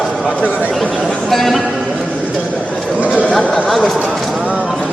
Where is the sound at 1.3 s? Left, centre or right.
Centre.